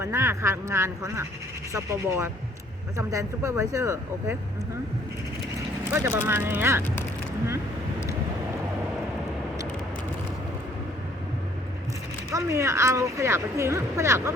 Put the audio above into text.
หน้างานเขาน่ะสปบประจำแดน supervisor โอเคอือฮึ ก็จะประมาณอย่างเงี้ยอือฮึ ก็มีเอาขยะไปทิ้งขยะก็